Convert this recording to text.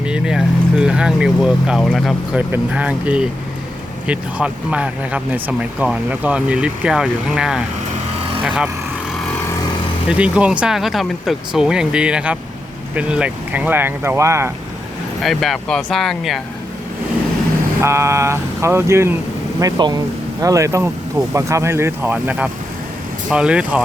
นี้เนี่ยคือห้างนิวเวิลด์เก่านะครับ เคยเป็นห้างที่ ฮิตฮอตมากนะครับในสมัยก่อน แล้วก็มีลิฟต์แก้วอยู่ข้างหน้า นะครับ จริงๆโครงสร้างเขาทำเป็นตึกสูงอย่างดีนะครับ เป็นเหล็กแข็งแรงแต่ว่า ไอแบบก่อสร้างเนี่ย เขายื่นไม่ตรงก็เลยต้องถูกบังคับให้รื้อถอนนะครับ พอรื้อถอน